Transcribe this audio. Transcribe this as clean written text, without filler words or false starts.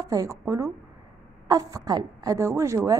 فيقولوا أثقل. هذا هو جواب.